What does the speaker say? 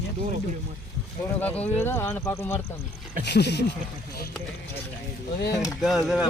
થોડો કાકો આવ્યો હતો, આને પાટું મારતા નહીં. હવે. 10 જણા.